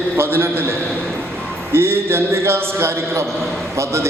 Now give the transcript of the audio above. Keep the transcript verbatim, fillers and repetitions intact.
പതിനെട്ടിലെ ഈ ജൻവികാസ് കാര്യക്രം പദ്ധതി.